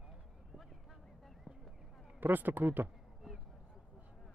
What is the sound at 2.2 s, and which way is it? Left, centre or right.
Speech, right.